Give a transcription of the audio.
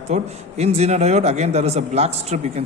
In Zener diode, again there is a black strip. You can